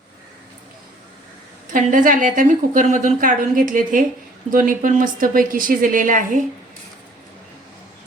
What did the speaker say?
थंड झाले, आता मी कुकरमधून काढून घेतलेत. हे दोन्ही पण मस्तपैकी शिजलेलं आहे.